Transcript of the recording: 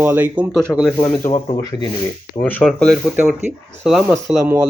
আলাইকুম। তো সকলের সালামের জবাবটা অবশ্যই দিয়ে নেবে। তোমার সকলের প্রতি আমার কি সালাম, আসসালামু।